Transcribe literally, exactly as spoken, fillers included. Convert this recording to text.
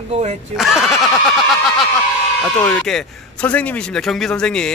거 했지. 아, 또 이렇게 선생님이십니다. 경비 선생님.